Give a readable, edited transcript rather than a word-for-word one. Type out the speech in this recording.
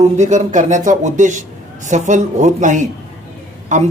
रुंदीकरण करण्याचा उद्देश सफल होत नाही.